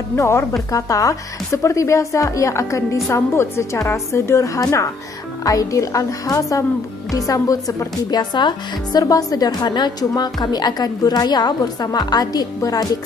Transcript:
Noor berkata, seperti biasa ia akan disambut secara sederhana. Aidiladha disambut seperti biasa, serba sederhana, cuma kami akan beraya bersama adik-beradik.